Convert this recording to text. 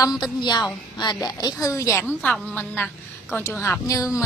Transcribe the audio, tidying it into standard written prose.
Tinh dầu để thư giãn phòng mình nè. Còn trường hợp như